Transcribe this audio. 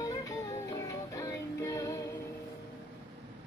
Colorful world I know.